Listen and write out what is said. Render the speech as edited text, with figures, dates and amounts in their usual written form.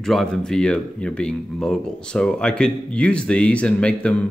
drive them via, you know, being mobile. So I could use these and make them